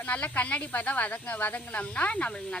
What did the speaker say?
நல்லா கண்ணாடி பதம் வதங்கினோம்னா நம்மளுக்கு.